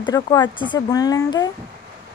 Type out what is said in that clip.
अदरक को अच्छे से भून लेंगे।